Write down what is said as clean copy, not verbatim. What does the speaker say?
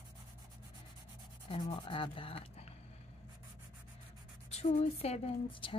And we'll add that. 2 sevens,